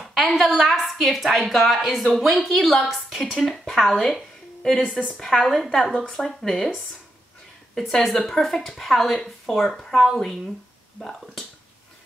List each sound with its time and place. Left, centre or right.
0.0 s a woman's voice: centre